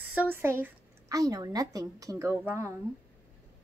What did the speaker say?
So safe, I know nothing can go wrong.